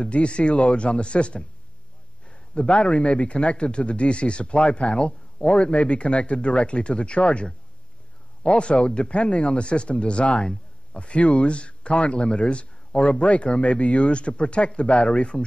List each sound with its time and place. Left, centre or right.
0.0 s a man's voice: left
2.2 s a sound: left
2.8 s a man's voice: left
8.5 s a man's voice: left